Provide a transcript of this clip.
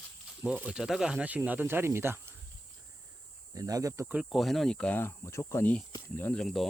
뭐 어쩌다가 하나씩 나던 자리입니다. 낙엽도 긁고 해놓으니까 뭐 조건이 어느 정도.